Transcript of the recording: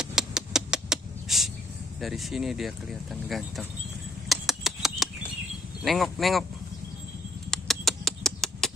Shh, dari sini dia kelihatan ganteng. Nengok, nengok.